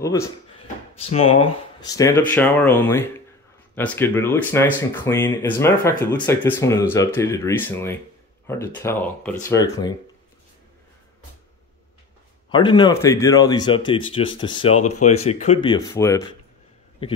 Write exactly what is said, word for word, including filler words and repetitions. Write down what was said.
A little bit small, stand-up shower only. That's good, but it looks nice and clean. As a matter of fact, it looks like this one was updated recently. Hard to tell, but it's very clean. Hard to know if they did all these updates just to sell the place. It could be a flip. We could